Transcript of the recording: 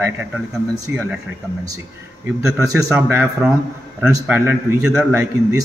Right lateral recumbency or left recumbency. If the crushes of diaphragm runs parallel to each other, like in this